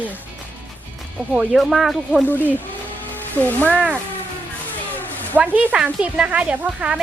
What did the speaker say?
โอ้โห เยอะมากทุกคนดูดิ สูงมาก วันที่ 30 นะคะ เดี๋ยวพ่อค้าแม่